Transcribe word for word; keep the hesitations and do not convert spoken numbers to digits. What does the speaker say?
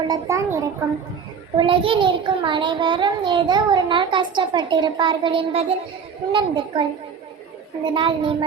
போலத்தான் இருக்கும். உலகில் இருக்கும் அனைவரும் ஏதோ ஒரு நாள் கஷ்டப்பட்டிருப்பார்கள் என்பதில் உணர்ந்து கொள். அதனால் நீ.